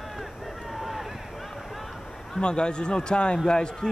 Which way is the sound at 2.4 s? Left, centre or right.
Left.